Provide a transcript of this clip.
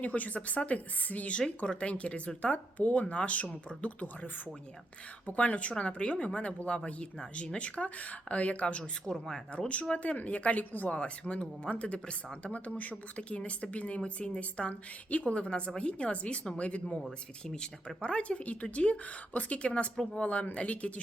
Хочу записати свіжий коротенький результат по нашому продукту Грифонія. Буквально вчора на прийомі у мене була вагітна жіночка, яка вже ось скоро має народжувати, яка лікувалась в минулому антидепресантами, тому що був такий нестабільний емоційний стан. І коли вона завагітніла, звісно, ми відмовились від хімічних препаратів. І тоді, оскільки вона спробувала ліки ті,